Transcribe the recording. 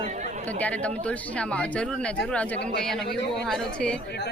તો ત્યારે તમે તુલસીશ્યામમાં જરૂર ને જરૂર આવજો, કેમ કે અહીંયાનો વ્યૂ બહુ સારો છે.